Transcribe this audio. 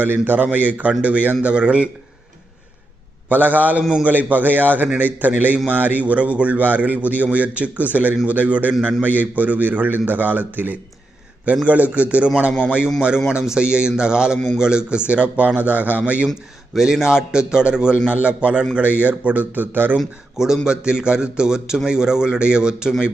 உங்களின் திறமையை கண்டு வியந்தவர்கள் பலகாலம் உங்களை பகையாக நினைத்த நிலை மாறி உறவு கொள்வார்கள். புதிய முயற்சிக்கு சிலரின் உதவியுடன் நன்மையை பெறுவீர்கள். இந்த காலத்திலே பெண்களுக்கு திருமணம் அமையும். மறுமணம் செய்ய இந்த காலம் உங்களுக்கு சிறப்பானதாக அமையும். வெளிநாட்டு தொடர்புகள் நல்ல பலன்களை ஏற்படுத்தி தரும். குடும்பத்தில் கருத்து ஒற்றுமை, உறவுகளுடைய ஒற்றுமை.